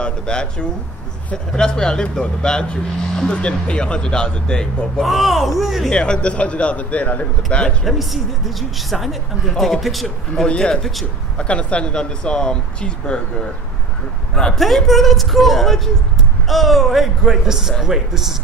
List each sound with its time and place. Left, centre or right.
0.0 s speech: centre
5.0 s speech: centre
5.9 s speech: centre
7.8 s speech: centre
10.3 s speech: centre
14.3 s speech: centre